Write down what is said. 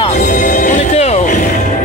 22.